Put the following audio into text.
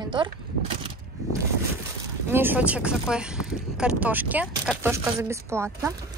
Помидор. Мешочек такой картошки. Картошка за бесплатно.